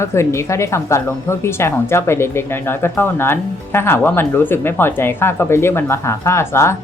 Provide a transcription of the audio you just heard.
มื่อคืนนี้ข้าได้ทำการลงโทษพี่ชายของเจ้าไปเล็กๆน้อยๆก็เท่านั้น ถ้าหากว่ามันรู้สึกไม่พอใจข้าก็ไปเรียกมันมาหาข้าซะ